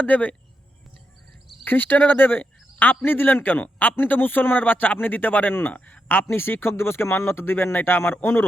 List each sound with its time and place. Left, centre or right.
0.0 s speech: left
1.6 s speech: left
2.4 s a sound: left
3.0 s a man's voice: left
5.7 s speech: left
6.1 s speech: left